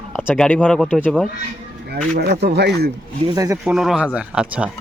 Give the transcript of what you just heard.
আচ্ছা, গাড়ি ভাড়া কত হয়েছে ভাই? গাড়ি ভাড়া তো ভাই দিয়ে চাইছে 15,000। আচ্ছা।